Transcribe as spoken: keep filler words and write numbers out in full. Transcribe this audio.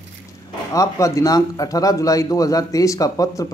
आपका दिनांक अठारह जुलाई दो हज़ार तेईस का पत्र।